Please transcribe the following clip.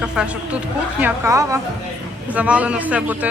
Кафешок. Тут кухня, кава, завалено все.